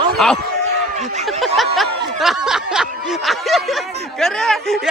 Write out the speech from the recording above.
अहो. करे.